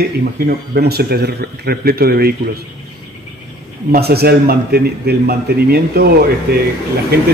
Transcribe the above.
Imagino, vemos el taller repleto de vehículos. Más allá del mantenimiento, la gente